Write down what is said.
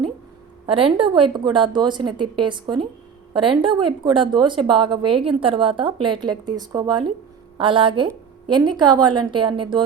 రెండో వైపు కూడా దోశని తిప్పేసుకొని రెండో వైపు కూడా దోశ బాగా వేగిన తర్వాత ప్లేట్లోకి తీసుకోవాలి. అలాగే ఎన్ని కావాలంటే అన్ని దోశ.